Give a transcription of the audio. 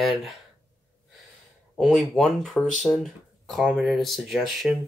And only one person commented a suggestion.